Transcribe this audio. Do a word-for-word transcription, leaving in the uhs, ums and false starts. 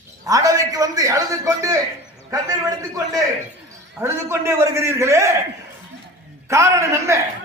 அடவைக்கு வந்து அழுது கொண்டு கண்ணீர் வடித்துக் கொண்டு அழுது கொண்டே வருகிறீர்களே, காரணம் என்ன?